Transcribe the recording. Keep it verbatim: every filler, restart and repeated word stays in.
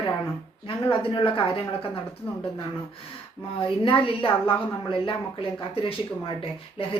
ഞങ്ങൾ അതിനുള്ള കാര്യങ്ങളൊക്കെ നടത്തുന്നുണ്ടെന്നാണ്. ഇന്നാലില്ല, അള്ളാഹു നമ്മളെല്ലാ മക്കളെയും കാത്തുരക്ഷിക്കുമാട്ടെ. ലഹരി.